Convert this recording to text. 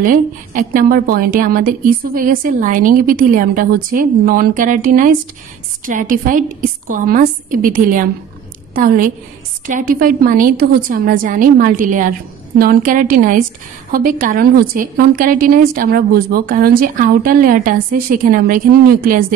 এক নম্বর পয়েন্টে আমাদের ইসোফেগাসের লাইনিং এপিথেলিয়ামটা হচ্ছে নন ক্যারাটিনাইজড stratified squamous epithelium. তাহলে স্ট্র্যাটিফাইড মানেই তো হচ্ছে আমরা জানি মাল্টিলেয়ার। নন ক্যারাটিনাইজড হবে কারণ হচ্ছে নন ক্যারাটিনাইজড আমরা বুঝবো কারণ যে আউটার লেয়ারটা আছে সেখানে আমরা এখানে নিউক্লিয়াস।